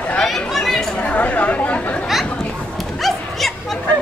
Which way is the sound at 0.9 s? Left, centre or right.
Left.